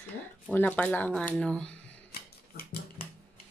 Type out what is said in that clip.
Una pala ang ano.